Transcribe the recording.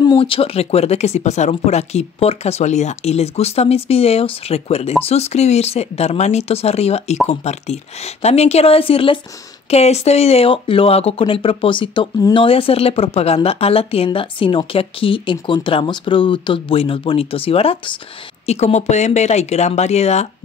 Mucho. Recuerde que si pasaron por aquí por casualidad y les gustan mis videos, recuerden suscribirse, dar manitos arriba y compartir. También quiero decirles que este video lo hago con el propósito no de hacerle propaganda a la tienda, sino que aquí encontramos productos buenos, bonitos y baratos. Y como pueden ver, hay gran variedad.